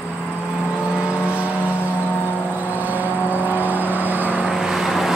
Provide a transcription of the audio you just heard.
(no speech)